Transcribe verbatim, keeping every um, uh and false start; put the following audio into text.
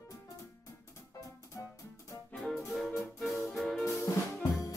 (no speech)